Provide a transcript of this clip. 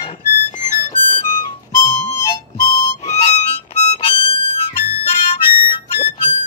(no speech)